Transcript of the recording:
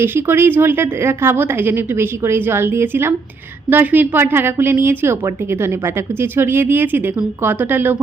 বেশি করেই ঝোলটা খাবো, তাই জন্য একটু বেশি করেই জল দিয়েছিলাম। 10 মিনিট পর ঢাকা খুলে নিয়েছি, ওপর থেকে ধনে পাতা কুচি ছড়িয়ে দিয়েছি। দেখুন কতটা লোভ।